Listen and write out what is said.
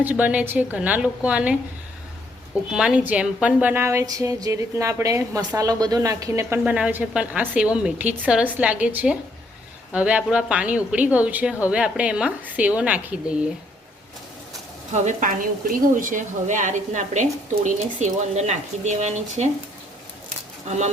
જ બને છે. ઘણા લોકો આને ઉપમાની જેમ પણ બનાવે છે, જે રીતના આપણે મસાલો બધો નાખીને પણ બનાવે છે, પણ આ સેવો મીઠી જ સરસ લાગે છે. હવે આપણું આ પાણી ઉકળી ગયું છે. હવે આપણે એમાં સેવો નાખી દઈએ. હવે પાણી ઉકળી ગયું છે. હવે આ રીતના આપણે તોડીને સેવો અંદર નાખી દેવાની છે. આમાં.